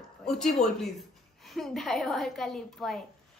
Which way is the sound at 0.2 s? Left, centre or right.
Centre.